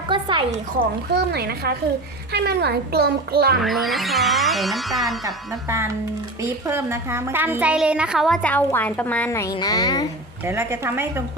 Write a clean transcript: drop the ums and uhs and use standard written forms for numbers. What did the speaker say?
ก็ใส่ของเพิ่มหน่อยนะคะ คือให้มันหวานกลมกล่อมเลยนะคะ ใส่น้ำตาลกับน้ำตาลปี๊บเพิ่มนะคะเมื่อกี้ ตามใจเลยนะคะว่าจะเอาหวานประมาณไหนนะ เออเดี๋ยวเราจะทำให้ตรง